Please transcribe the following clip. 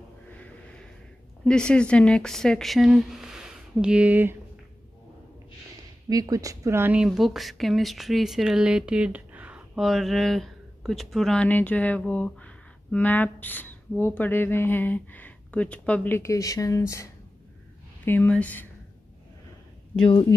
This is the next section. ये भी कुछ पुरानी बुक्स केमिस्ट्री से रिलेटेड और कुछ पुराने जो है वो मैप्स वो पड़े हुए हैं, कुछ पब्लिकेशंस फेमस जो।